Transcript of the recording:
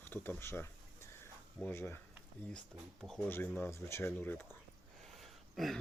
Хто там ще може їсти і похожий на звичайну рибку.